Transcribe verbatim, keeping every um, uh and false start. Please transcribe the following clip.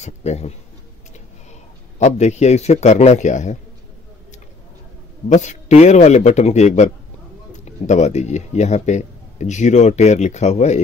सकते हैं। अब देखिए इसे करना क्या है, बस टेयर वाले बटन को एक बार दबा दीजिए। यहाँ पे जीरो और टेयर लिखा हुआ है।